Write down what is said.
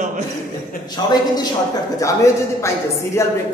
সবাই কিন্তু শর্টকাট করছে। আমিও যদি পাই যে সিরিয়াল ব্রেক।